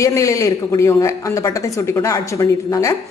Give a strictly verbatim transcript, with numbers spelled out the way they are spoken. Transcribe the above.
உயர்நிலையில இருக்கக்கூடியவங்க அந்த பட்டத்தை சூட்டிக்கொண்டு ஆட்சி பண்ணிட்டு இருந்தாங்க.